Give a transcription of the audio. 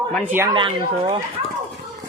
มันเสียงดังโซ.